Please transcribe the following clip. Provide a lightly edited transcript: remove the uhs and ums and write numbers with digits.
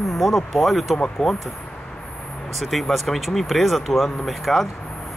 Monopólio toma conta. Você tem basicamente uma empresa atuando no mercado.